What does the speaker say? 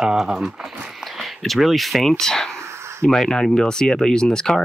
It's really faint. You might not even be able to see it, but using this card.